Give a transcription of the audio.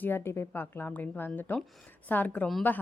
GRT போய் பார்க்கலாம் அப்படின்ட்டு வந்துட்டோம். சாருக்கு ரொம்ப